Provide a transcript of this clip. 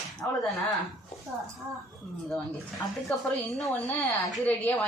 அவ்வளோதானா? இதை வாங்கியாச்சு. அதுக்கப்புறம் இன்னும் ஒன்று அதிரடியாக.